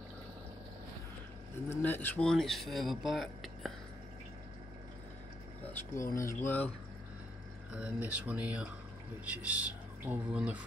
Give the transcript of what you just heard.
Then the next one is further back, that's grown as well. And then this one here, which is over on the